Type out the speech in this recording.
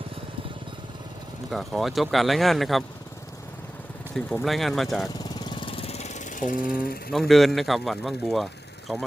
ผมก็ขอจบการรายงานนะครับ สิ่งผมรายงานมาจาก ทงน้องเดินนะครับหวันว่างบัวเขามา